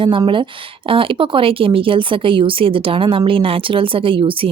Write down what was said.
നമ്മൾ ഇപ്പോൾ കുറേ കെമിക്കൽസൊക്കെ യൂസ് ചെയ്തിട്ടാണ് നമ്മൾ ഈ നാച്ചുറൽസൊക്കെ യൂസ് ചെയ്യുന്നത്.